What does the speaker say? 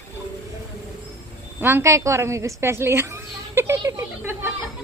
వంకాయ కూర మీకు స్పెషల్.